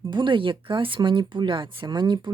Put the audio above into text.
Буде якась маніпуляція.